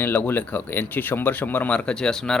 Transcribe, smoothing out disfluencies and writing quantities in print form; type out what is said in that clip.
लघुलेखक यांची 100-100 मार्काची असणार.